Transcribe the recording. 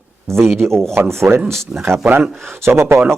Video Conference นะครับเพราะฉะนั้นสปป.